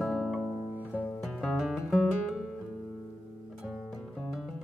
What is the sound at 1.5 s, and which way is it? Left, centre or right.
Guitar, centre.